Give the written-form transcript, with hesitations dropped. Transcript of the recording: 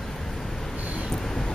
(no speech)